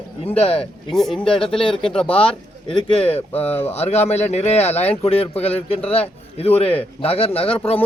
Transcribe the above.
இந்த இடத்துல இருக்கின்ற பார், இதுக்கு அருகாமையில் நிறைய லயன் குடியிருப்புகள் இருக்கின்றன. இது ஒரு நகர்ப்புறமும்.